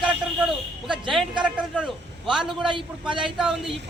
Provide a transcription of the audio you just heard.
Collector ఉంటాడు, ఒక joint collector ఉంటాడు. వాళ్ళు కూడా ఇప్పుడు 10 అవుతా ఉంది.